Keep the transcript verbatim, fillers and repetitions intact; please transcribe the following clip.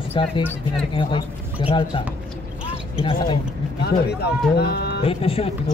Diskarte, binalik ngayon kay Peralta. Pinasa kay Bigoy. Bigoy, Eight to shoot.